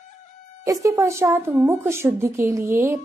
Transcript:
इसके पश्चात मुख शुद्धि के लिए